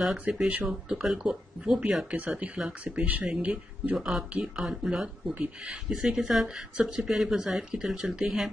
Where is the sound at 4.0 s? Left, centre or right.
Centre.